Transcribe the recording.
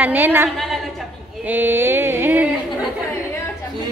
Nena.